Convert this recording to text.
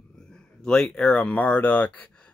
late era Marduk.